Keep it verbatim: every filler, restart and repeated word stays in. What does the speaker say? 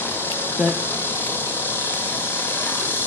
Okay.